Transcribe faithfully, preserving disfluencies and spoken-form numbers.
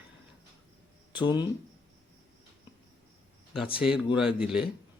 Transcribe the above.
চুন গাছের গোড়ায় দিলে।